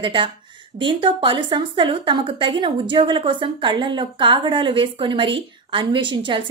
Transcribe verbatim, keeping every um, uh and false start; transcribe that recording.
దీంతో పలు సంస్థలు తమకు తగిన ఉద్యోగుల కోసం కళ్లల్లో కాగడాలు వేసుకొని మరీ అన్వేషించాల్సి.